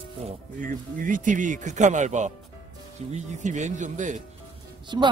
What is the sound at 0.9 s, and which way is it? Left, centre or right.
Speech, right.